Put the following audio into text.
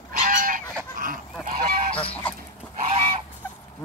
(no speech)